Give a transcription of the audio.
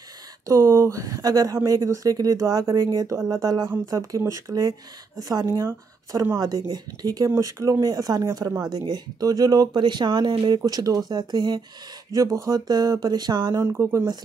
तो अगर हम एक दूसरे के लिए दुआ करेंगे तो अल्लाह ताला हम सब की मुश्किलें आसानियाँ फरमा देंगे, ठीक है, मुश्किलों में आसानियाँ फरमा देंगे। तो जो लोग परेशान हैं, मेरे कुछ दोस्त ऐसे हैं जो बहुत परेशान हैं, उनको कोई मसला।